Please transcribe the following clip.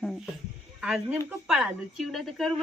आज नेमकं पळालं चिव नाही तर कर.